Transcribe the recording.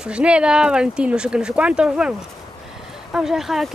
Fresneda, Valentín no sé qué, no sé cuántos. Bueno, vamos a dejar aquí.